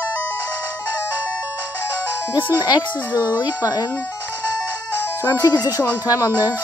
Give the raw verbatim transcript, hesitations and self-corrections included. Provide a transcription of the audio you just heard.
I'm guessing X is the delete button. Sorry I'm taking such a long time on this.